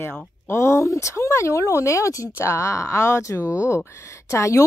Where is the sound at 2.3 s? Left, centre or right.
Left.